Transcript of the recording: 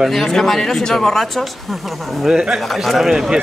De los camareros y los borrachos. Hombre,